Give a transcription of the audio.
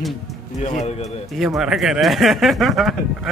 ये हमारा घर है। ये हमारा घर है।